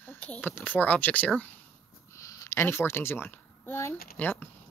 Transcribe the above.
Okay. Put the four objects here. Any four things you want. One. Yep.